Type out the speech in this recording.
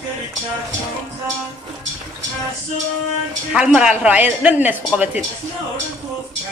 Hal maraa la rabaa ayada dhan inaa isku qabatid.